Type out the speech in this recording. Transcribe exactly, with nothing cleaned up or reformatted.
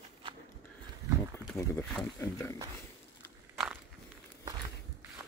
A quick look at the front and then.